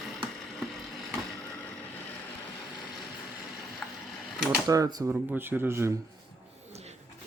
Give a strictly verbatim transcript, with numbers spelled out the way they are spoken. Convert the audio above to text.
Повертається в робочий режим.